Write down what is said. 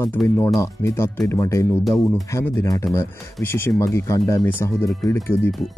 වෙන්න ඕන. මේ තත්ත්වයට මට එන්න උදව් වුණු හැම දෙනාටම, විශේෂයෙන් මගේ කණ්ඩායමේ සහෝදර ක්‍රීඩකයෝ දීපු.